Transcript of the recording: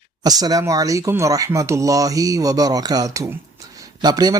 అస్సలాము అలైకుం వరహ్మతుల్లాహి వబరకాతు. నా ప్రియమైన